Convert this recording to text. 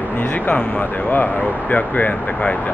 2時間までは600円って書いて。